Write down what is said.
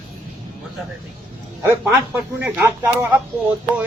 હવે પાંચ પશુને ઘાસચારો આપવો તો.